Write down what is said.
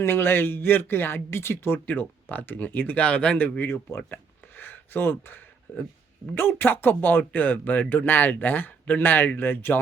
இயற்கையை அடித்து தோற்றிடும், பார்த்துங்க. இதுக்காக தான் இந்த வீடியோ போட்டேன். So don't talk about Donald.